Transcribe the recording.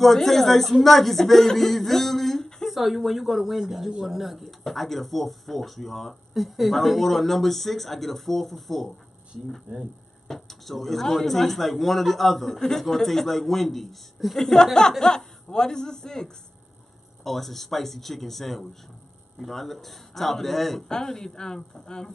Gonna taste like some nuggets, baby. You feel me? So when you go to Wendy's, you order nuggets. I get a 4 for 4, sweetheart. If I don't order a number 6, I get a 4 for 4. Hey. So it's gonna taste like one or the other. It's gonna taste like Wendy's. What is a 6? Oh, it's a spicy chicken sandwich. You know, I look top of the head. I don't eat.